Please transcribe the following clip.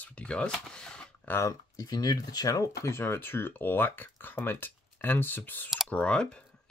With you guys. If you're new to the channel, please remember to like, comment, and subscribe.